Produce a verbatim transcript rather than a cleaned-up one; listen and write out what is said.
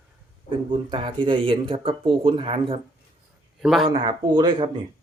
เป็นบุญตาที่ได้เห็นครับกับปู่ขุนหารครับ เห็นปะ ต่อหน้าปู่เลยครับนี่